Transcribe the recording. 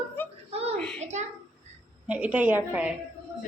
হ্যাঁ, এটা air fryer.